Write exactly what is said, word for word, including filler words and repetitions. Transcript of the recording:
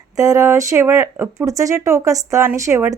तर शेवट पुढचं जे टोक असतं आणि शेवट.